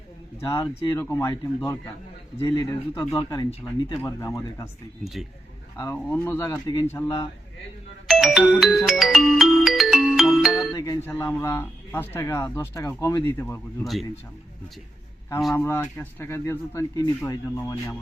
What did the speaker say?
যার যে রকম আইটেম দরকার, যে লেটের জুতা দরকার, ইনশাল্লাহ নিতে পারবে আমাদের কাছ থেকে। আর অন্য জায়গা থেকে ইনশাল্লাহ আশা করি ইনশাল্লাহ সব জায়গা থেকে ইনশাল্লাহ আমরা 5 টাকা 10 টাকা কমে দিতে পারবো জোড়াতে ইনশাল্লাহ। কারণ আমরা ক্যাশ টাকা দিয়ে জুতা কিনি তো, এই জন্য মানে আমরা।